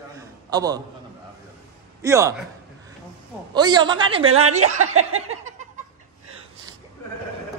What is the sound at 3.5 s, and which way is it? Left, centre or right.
Speech, centre.